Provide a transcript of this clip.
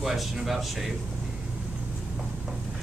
Question about shape.